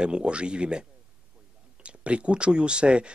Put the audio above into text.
Oživi me. Prikućuju se.